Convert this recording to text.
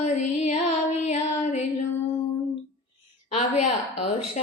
હરી આવ્યા રે લોલ. આવ્યા.